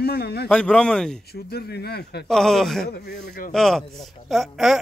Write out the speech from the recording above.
ہاں جی، براہمن ہے جی۔ شودر نہیں نا۔ آہو۔ ہاں۔